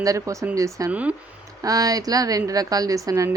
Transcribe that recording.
అందరి కోసం చేశాను. ఇట్లా రెండు రకాలు చేశానండి.